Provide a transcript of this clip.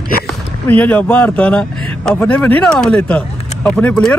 भैया जब हारता ना, अपने पे नहीं नाम लेता, अपने प्लेयर।